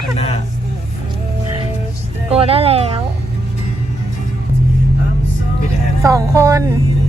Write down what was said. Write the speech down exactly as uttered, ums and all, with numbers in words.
หน้า โกได้แล้ว พี่แดน สองคน